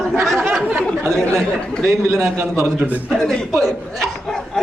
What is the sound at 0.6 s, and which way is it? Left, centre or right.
Speech, right.